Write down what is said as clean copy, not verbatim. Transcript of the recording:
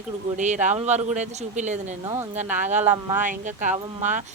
గుడి, రాముల వారి గుడి అయితే చూపించలేదు నేను. ఇంకా నాగాలమ్మ, ఇంకా కావమ్మ.